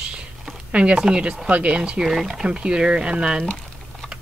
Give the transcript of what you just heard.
I'm guessing you just plug it into your computer and then